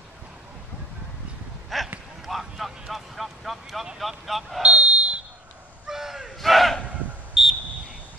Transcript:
Walk, duck, duck, duck, duck, duck, duck, duck.